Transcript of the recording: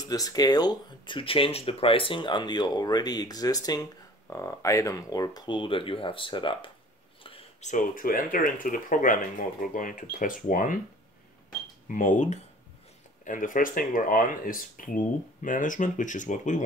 The scale to change the pricing on the already existing item or PLU that you have set up. So to enter into the programming mode, we're going to press 1, mode, and the first thing we're on is PLU management, which is what we